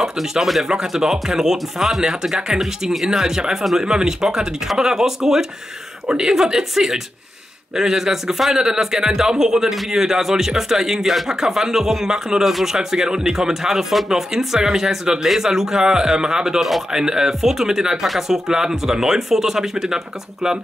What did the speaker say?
Und ich glaube, der Vlog hatte überhaupt keinen roten Faden, er hatte gar keinen richtigen Inhalt. Ich habe einfach nur immer, wenn ich Bock hatte, die Kamera rausgeholt und irgendwas erzählt. Wenn euch das Ganze gefallen hat, dann lasst gerne einen Daumen hoch unter dem Video da. Soll ich öfter irgendwie Alpaka-Wanderungen machen oder so? Schreibt es mir gerne unten in die Kommentare. Folgt mir auf Instagram, ich heiße dort LaserLuca, habe dort auch ein Foto mit den Alpakas hochgeladen. Sogar 9 Fotos habe ich mit den Alpakas hochgeladen.